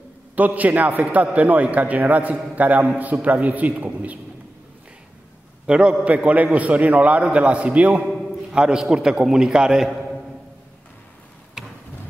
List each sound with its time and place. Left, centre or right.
0.4 s a man's voice: right
5.7 s a man's voice: centre
11.6 s a sound: centre